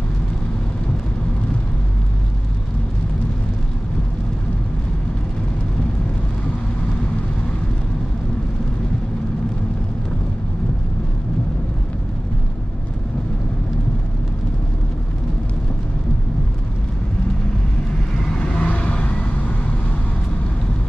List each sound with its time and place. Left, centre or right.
18.3 s vehicle: centre
18.6 s vehicle: left